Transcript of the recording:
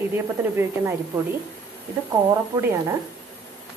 ഇടിയപ്പത്തിന് ഉപയോഗിക്കുന്ന അരിപ്പൊടി. ഇത് കോറപ്പൊടിയാണ്.